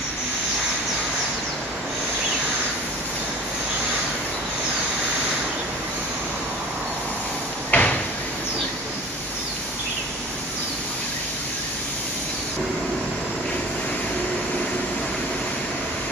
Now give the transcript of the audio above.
(no speech)